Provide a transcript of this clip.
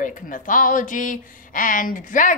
Mythology and